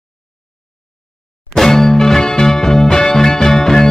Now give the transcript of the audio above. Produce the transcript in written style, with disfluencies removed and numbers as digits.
(no speech)